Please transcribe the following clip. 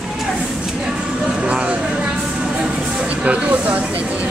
Itt majd oldalt legyél.